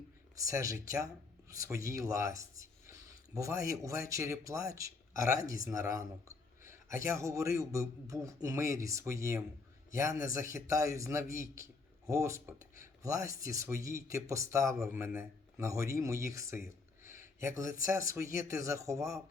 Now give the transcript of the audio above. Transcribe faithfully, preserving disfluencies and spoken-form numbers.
Все життя в своїй ласці. Буває увечері плач, а радість на ранок. А я говорив би був у мирі своєму, я не захитаюсь навіки. Господи, в ласці своїй Ти поставив мене на горі моїх сил. Як лице своє Ти заховав,